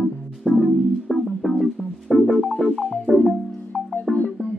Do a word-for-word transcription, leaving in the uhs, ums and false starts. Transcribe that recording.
(no speech)